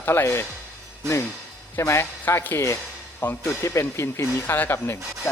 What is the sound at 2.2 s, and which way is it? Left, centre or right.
Speech, left.